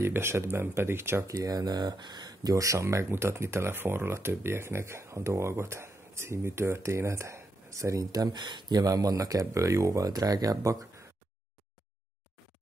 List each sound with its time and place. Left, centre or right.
0.0 s speech: right
1.3 s speech: right